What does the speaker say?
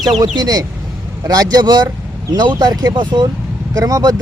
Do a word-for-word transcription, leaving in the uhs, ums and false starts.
च्या वतीने राज्यभर नऊ तारखेपासून क्रमबद्ध.